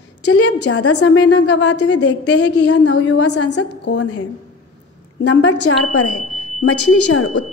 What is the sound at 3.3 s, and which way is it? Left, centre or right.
Speech, left.